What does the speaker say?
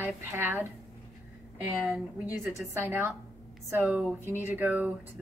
iPad, and we use it to sign out. So if you need to go to the